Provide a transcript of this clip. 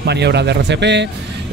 Maniobra de RCP.